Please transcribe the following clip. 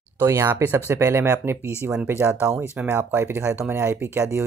तो यहाँ पे सबसे पहले मैं अपने PC 1 पे जाता हूँ। इसमें मैं आपको IP दिखा देता हूँ, मैंने IP क्या दी हुई।